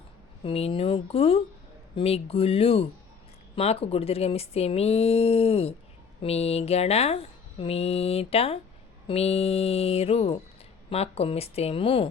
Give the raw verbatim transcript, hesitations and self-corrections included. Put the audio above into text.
మినుగు, మిగులు. మాకు గుడిదీర్ఘమిస్తే మీ, మీగడ, మీట, మీరు. మాకు కొమ్మిస్తే ము.